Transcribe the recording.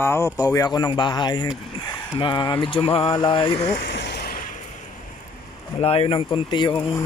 Pauwi ako ng bahay. Medyo malayo. Malayo ng konti yung